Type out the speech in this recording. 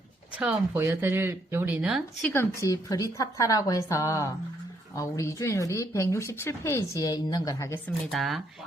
처음 보여드릴 요리는 시금치 프리타타라고 해서 우리 이주인 요리 167페이지에 있는 걸 하겠습니다.